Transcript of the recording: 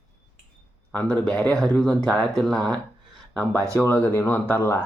ಅಂದ್ರೆ ಬೇರೆ ಹರಿಯೋದು ಅಂತ ಹೇಳತ್ತಿಲ್ಲ, ನಮ್ಮ ಭಾಷೆ ಒಳಗೆ ಅದೇನೋ ಅಂತಾರಲ್ಲ.